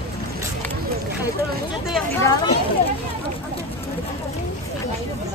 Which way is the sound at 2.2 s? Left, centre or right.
Centre.